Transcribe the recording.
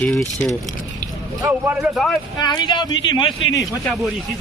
જીવી છે. આવી જાઓ બીજી મસ્તી નહીં 50 બોરી.